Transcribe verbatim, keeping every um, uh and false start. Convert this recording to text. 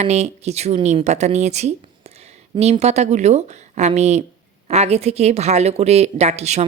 এখানে কিছু নিম পাতা নিয়েছি। নিম পাতাগুলো আমি আগে থেকে ভালো করে ডাঁটি।